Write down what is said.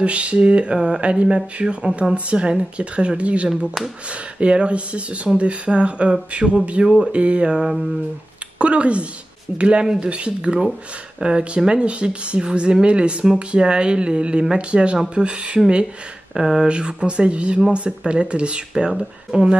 De chez Alima Pure en teinte sirène, qui est très jolie, que j'aime beaucoup. Et alors ici, ce sont des fards Puro Bio et Colorizy. Glam de Fit Glow, qui est magnifique. Si vous aimez les smokey eye, les maquillages un peu fumés, je vous conseille vivement cette palette, elle est superbe. On a